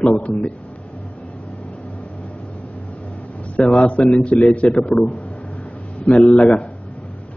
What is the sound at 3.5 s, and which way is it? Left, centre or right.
A man's voice, left.